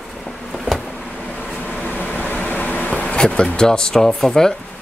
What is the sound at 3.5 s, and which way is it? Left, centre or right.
Speech, centre.